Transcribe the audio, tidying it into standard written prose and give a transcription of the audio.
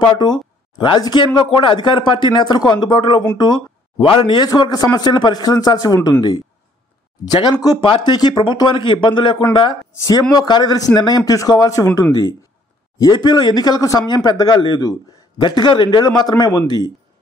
పాటు రాజకీయంగా కూడా అధికార పార్టీ నేతలకు అందుబాటులో ఉంటూ వారి నియోజకవర్గ సమస్యలను పరిష్కరించాల్సి ఉంటుంది. జగన్కు, పార్టీకి, ప్రభుత్వానికి ఇబ్బంది లేకుండా సీఎంఓ కార్యదర్శి నిర్ణయం తీసుకోవాల్సి ఉంటుంది. ఏపీలో ఎన్నికలకు సమయం పెద్దగా లేదు. గట్టిగా 2 ఏళ్లు మాత్రమే ఉంది.